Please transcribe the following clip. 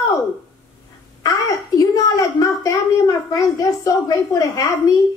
You know, like my family and my friends, they're so grateful to have me.